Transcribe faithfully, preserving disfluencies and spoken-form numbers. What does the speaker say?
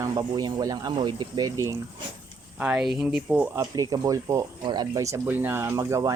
Babuyang walang amoy, deck bedding, ay hindi po applicable po or advisable na magawa.